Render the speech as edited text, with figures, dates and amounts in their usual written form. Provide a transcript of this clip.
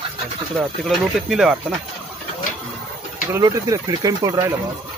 तिकडं तिकडं लोटेत नेलं वाटतं ना, तिकडं लोटेत नेलं, फीड कमी पडून राहिलं बा.